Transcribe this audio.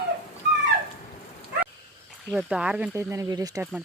ಇವತ್ತು 6 ಗಂಟೆಯಿಂದನೇ video start ಮಾಡ್ತೀನಿ.